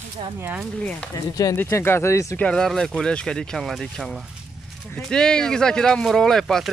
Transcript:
Ani Anglija. Dikhen, dikhen kasa i sukardar la e koleška, dikhen la, dikhen la. Dikhen ki sa kira morola e patre.